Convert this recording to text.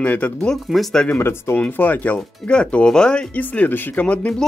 На этот блок мы ставим redstone факел. Готово. И следующий командный блок.